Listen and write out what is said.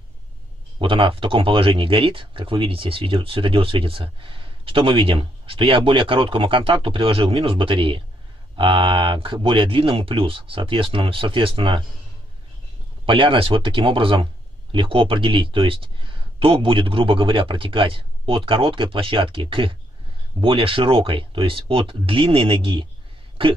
Вот она в таком положении горит, как вы видите, светодиод светится. Что мы видим? Что я более короткому контакту приложил минус батареи, а к более длинному плюс. Соответственно, полярность вот таким образом легко определить. То есть ток будет, грубо говоря, протекать от короткой площадки к более широкой, то есть от длинной ноги к